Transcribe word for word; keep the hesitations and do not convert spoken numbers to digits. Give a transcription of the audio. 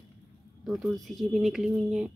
दो तुलसी की भी निकली हुई हैं।